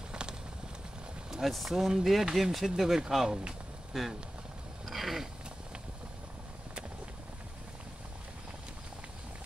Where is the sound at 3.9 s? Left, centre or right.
Centre.